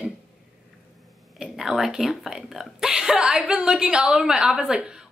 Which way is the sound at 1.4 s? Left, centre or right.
Centre.